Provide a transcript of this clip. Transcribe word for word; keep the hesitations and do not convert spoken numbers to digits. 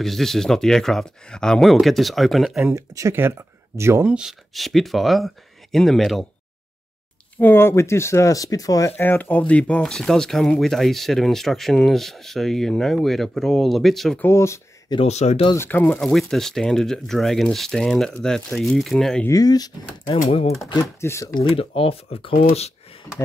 Because this is not the aircraft. Um, we will get this open and check out John's Spitfire in the metal. All right, with this uh, Spitfire out of the box, it does come with a set of instructions, so you know where to put all the bits, of course. It also does come with the standard Dragon stand that you can use, and we will get this lid off, of course.